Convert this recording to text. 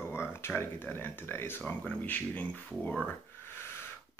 Try to get that in today. So I'm going to be shooting for